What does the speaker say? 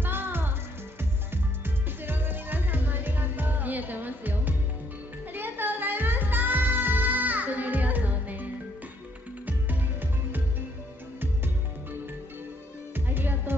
とう。後ろの皆さんもありがとう。見えてますよ。ありがとうございました。本当にありがとうね。ありがとう。